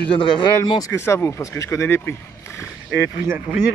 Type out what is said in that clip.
Je donnerai réellement ce que ça vaut, parce que je connais les prix. Et pour finir,